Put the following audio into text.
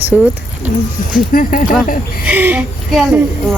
সুদ।